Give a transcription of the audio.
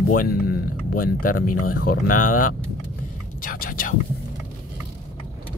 Buen término de jornada. Chau, chau, chau.